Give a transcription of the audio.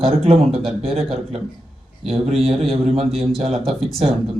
Curriculum ఉంటుంది, దాని పేరే curriculum. Every year every month ఏం చేయాలో అంతా ఫిక్స్ అయి ఉంటుంది.